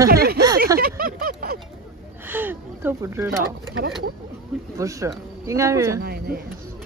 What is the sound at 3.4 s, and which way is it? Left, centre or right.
Speech, right.